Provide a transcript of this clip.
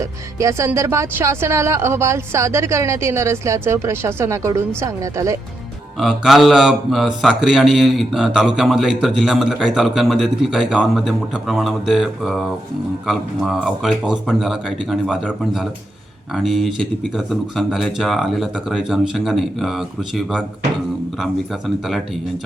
या संदर्भात शासनाला अहवाल सादर करण्यात येणार असल्याचं प्रशासनाकडून सांगण्यात आलंय. काल साक्री आणि तालुक्यामधल्या इतर जिल्ह्यामधल्या काही तालुक्यांमध्ये देखील काही गावांमध्ये मोठ्या प्रमाणामध्ये काल अवकाळी पाऊस पण झाला, काही ठिकाणी वादळ पण झालं आणि शेती पिकाचं नुकसान झाल्याच्या आलेल्या तक्रारीच्या अनुषंगाने कृषी विभाग, ग्रामविकास आणि तलाठी यांच्या.